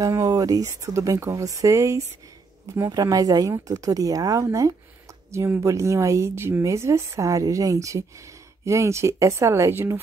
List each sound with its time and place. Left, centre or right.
0.0 s speech: right